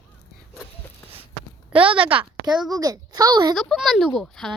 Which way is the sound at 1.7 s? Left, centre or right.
Centre.